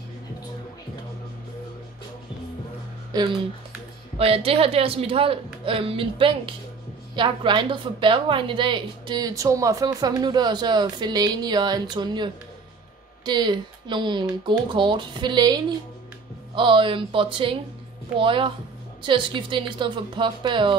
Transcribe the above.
Og ja, det her det er altså mit hold. Min bænk. Jeg har grindet for Bergwijn i dag. Det tog mig 45 minutter, og så Fellaini og Antonio. Det er nogle gode kort. Fellaini og Boateng bruger jeg til at skifte ind i stedet for Pogba.